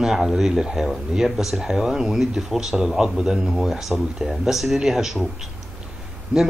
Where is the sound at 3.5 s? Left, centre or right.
Centre.